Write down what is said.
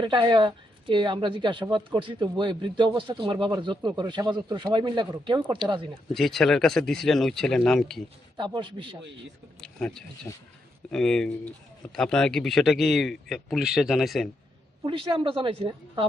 এটা আমরা জিজ্ঞাসাবাদ করছি, তো বৃদ্ধ অবস্থা, তোমার বাবার যত্ন করো, সেবা যত্ন সবাই মিলে করো, কেউ করতে রাজি না। যে ছেলের কাছে দিছিলেন ওই ছেলের নাম কি? তাপস বিশ্বাস। আচ্ছা আচ্ছা, আপনারা কি বিষয়টা কি পুলিশে জানাইছেন? পুলিশে আমরা জানাইছি না।